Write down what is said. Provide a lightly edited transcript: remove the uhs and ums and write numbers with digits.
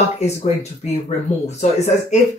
Is going to be removed. So it's as if